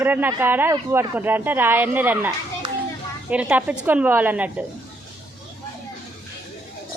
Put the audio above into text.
నా కాడ ఉప్పు పట్టుకుంటారు అంటే రాయన్నదన్న వీళ్ళు తప్పించుకొని పోవాలన్నట్టు.